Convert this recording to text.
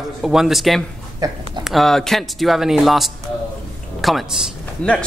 Won this game. Kent, do you have any last comments? Next.